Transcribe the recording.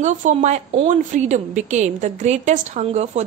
For my own freedom became the greatest hunger for